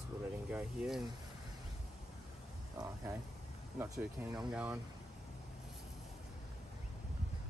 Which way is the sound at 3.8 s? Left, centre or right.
Centre.